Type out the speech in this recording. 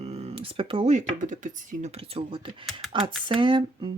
з ППО, яке буде постійно працювати, а це.